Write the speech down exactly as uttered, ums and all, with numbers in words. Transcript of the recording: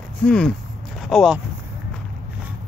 Hmm. Oh well.